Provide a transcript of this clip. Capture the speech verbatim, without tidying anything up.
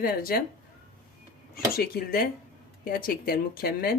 Vereceğim. Şu şekilde gerçekten mükemmel.